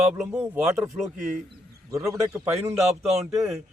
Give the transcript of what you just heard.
Problem water ఫ్లోకి గుర్రపుడెక్క పైనుండి ఆపుతా ఉంటే.